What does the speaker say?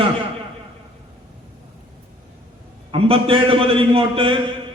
57 മുതൽ ഇങ്ങോട്ട്.